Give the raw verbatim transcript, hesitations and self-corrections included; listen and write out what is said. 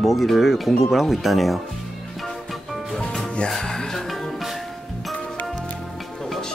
먹이를 공급을 하고 있다네요. 이야.